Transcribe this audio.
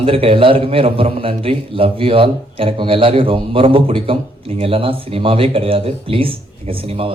வந்திருக்க எல்லாருக்குமே ரொம்ப ரொம்ப நன்றி. Love you all. எனக்கு உங்கள் எல்லாரையும் ரொம்ப ரொம்ப பிடிக்கும். நீங்கள் இல்லைன்னா சினிமாவே கிடையாது. ப்ளீஸ் எங்கள் சினிமாவை.